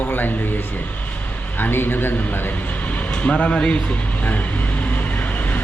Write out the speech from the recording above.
Line লই এসে আনি ইনো গেঞ্জাম লাগাই দিছে। মারামারি হয়েছে? হ্যাঁ।